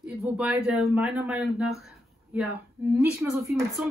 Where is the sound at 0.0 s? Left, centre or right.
Centre.